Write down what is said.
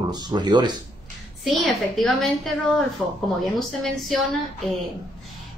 Los regidores. Sí, efectivamente, Rodolfo, como bien usted menciona,